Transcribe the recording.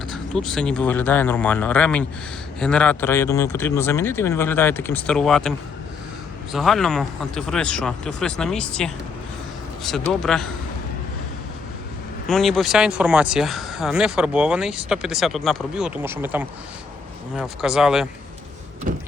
Тут все ніби виглядає нормально. Ремінь генератора, я думаю, потрібно замінити, він виглядає таким старуватим. В загальному антифриз що? Антифриз на місці, все добре. Ну, ніби вся інформація. Не фарбований, 151 пробігу, тому що ми там вказали.